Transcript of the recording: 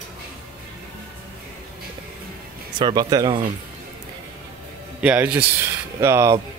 Sorry about that. Yeah, it's just.